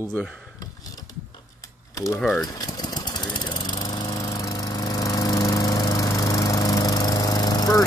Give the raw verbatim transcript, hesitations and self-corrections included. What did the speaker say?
Pull the, pull it hard. There you go. First.